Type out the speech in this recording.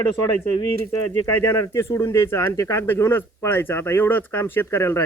सोडायचं, विहिरीचं जे काय देणार ते सोडून द्यायचं आणि ते कागद घेऊनच पळायचं. आता एवढंच काम शेतकऱ्याला राहिलं.